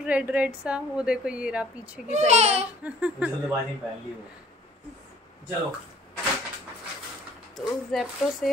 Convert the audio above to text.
Red red सा, वो देखो ये रहा पीछे की साइड है। जल्दबाजी में पहन ली वो। चलो। तो ज़ेप्टो से।